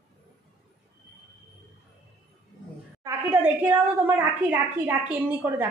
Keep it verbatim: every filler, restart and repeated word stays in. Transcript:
রাখিটা দেখিয়ে দাও তো তোমার রাখি, রাখি রাখি এমনি করে।